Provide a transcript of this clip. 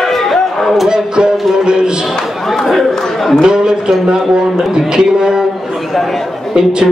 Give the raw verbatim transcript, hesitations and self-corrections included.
Oh, well caught, loaders. No lift on that one. The kilo into.